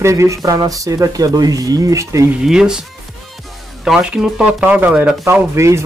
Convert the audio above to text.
Previsto para nascer daqui a 2 dias, 3 dias. Então acho que no total, galera, talvez